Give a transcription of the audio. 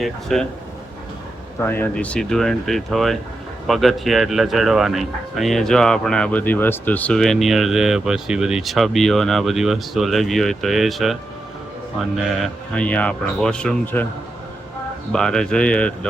એક છે, તો અહીંયાથી સીધું એન્ટ્રી થવાય. પગથિયા એટલે ચડવા નહીં. અહીંયા જો આપણે આ બધી વસ્તુ સુવેનિયર છે, પછી બધી છબીઓ અને આ બધી વસ્તુઓ લેવી હોય તો એ છે. અને અહીંયા આપણે વોશરૂમ છે. બહારે જઈએ એટલે.